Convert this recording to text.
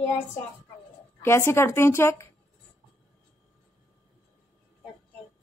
Check करने का। कैसे करते हैं चेक?